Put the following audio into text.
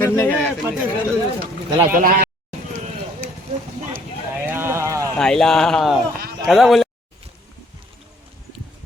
चला चला. खायला कसा बोल.